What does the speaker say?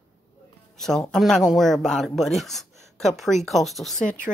So I'm not going to worry about it, but it's Capri Coastal Citrus.